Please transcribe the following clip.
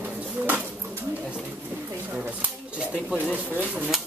Just staple this first and then.